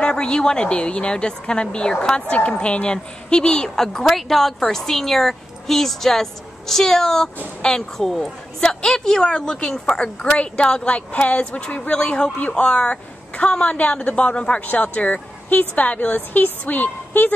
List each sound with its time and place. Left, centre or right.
0.0 s a woman's voice: centre; by 17.3 s left